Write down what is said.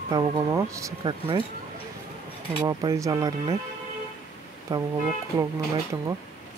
Tabuk omo swkaknai, obo pai jala rinai, tabuk obo khulukna nai tongo.